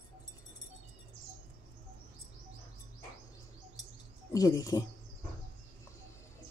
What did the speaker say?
ये देखिए।